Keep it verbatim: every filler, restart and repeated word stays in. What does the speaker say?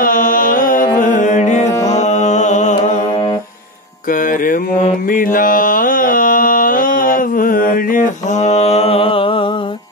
हा, कर्म मिलावण हा।